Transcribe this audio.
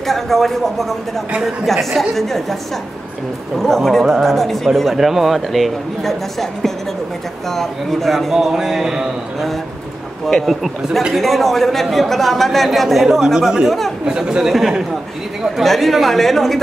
Cakap dengan kawan dia buat apa kamu tak nak kepada jasad saja, jasad. Roh dia tak ada di sini. Kalau buat drama tak boleh. Ni jasad ni kadang-kadang duk main cakap, drama ni. Apa? Nak kena elok macam mana dia kalau amalan dia tak elok nak buat macam mana? Pasal tengok. Ini tengok. Jadi memang elok kita.